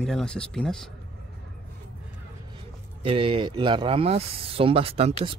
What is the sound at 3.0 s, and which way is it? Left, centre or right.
Speech, right.